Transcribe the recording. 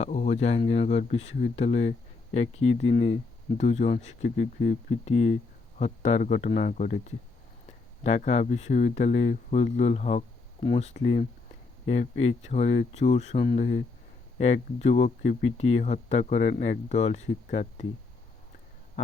ও জাহাঙ্গীরনগর বিশ্ববিদ্যালয়ে একই দিনে দুজন শিক্ষার্থীকে পিটিয়ে হত্যার ঘটনা ঘটেছে। ঢাকা বিশ্ববিদ্যালয়ের ফজলুল হক মুসলিম এফএইচ হলে চোর সন্দেহে এক যুবককে পিটিয়ে হত্যা করেন একদল শিক্ষার্থী।